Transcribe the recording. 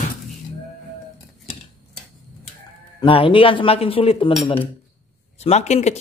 Nah, ini kan semakin sulit teman-teman. Semakin kecil.